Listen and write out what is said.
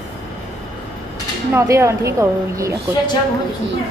Nó thì thì có gì có.